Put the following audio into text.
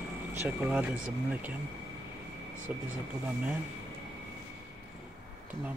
Czekoladę z mlekiem sobie zapodamy. Tu mam.